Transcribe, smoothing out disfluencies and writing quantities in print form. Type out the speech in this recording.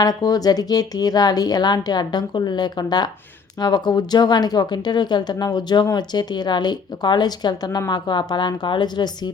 మనకు జరిగే తీరాలి, ఎలాంటి అడ్డంకులు లేకుండా. ఒక ఉద్యోగానికి, ఒక ఇంటర్వ్యూకి వెళ్తున్నాం, ఉద్యోగం వచ్చే తీరాలి. కాలేజీకి వెళ్తున్నాం, మాకు ఆ పలానా కాలేజీలో సీట్.